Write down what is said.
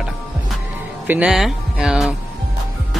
പിന്നെ.